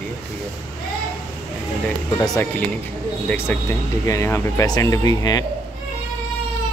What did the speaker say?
ठीक है। एंड छोटा सा क्लिनिक देख सकते हैं, ठीक है। यहाँ पे पेशेंट भी हैं।